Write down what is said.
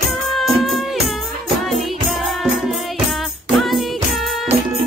Maligaya, maligaya.